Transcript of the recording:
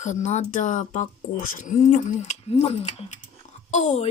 Надо покушать. Ням, ням. Ой.